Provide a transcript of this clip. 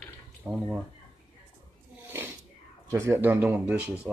I don't know why. Just got done doing dishes.